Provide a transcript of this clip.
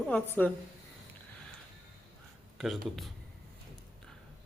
А це, каже, тут.